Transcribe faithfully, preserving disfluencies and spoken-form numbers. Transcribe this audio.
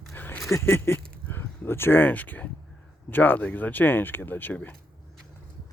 Za ciężkie. Dziadek, za ciężkie dla ciebie.